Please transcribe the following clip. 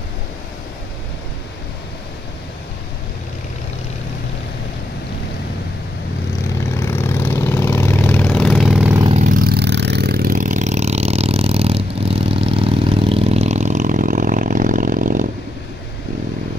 (no speech)